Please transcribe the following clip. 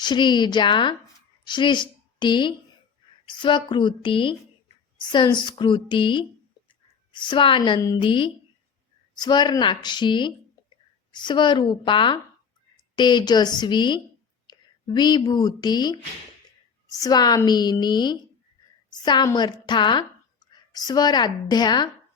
श्रीजा, सृष्टी, स्वकृती, संस्कृती, स्वानंदी, स्वर्णाक्षी, स्वरूपा, तेजस्वी, विभूती, स्वामिनी, सामर्था, स्वराध्या.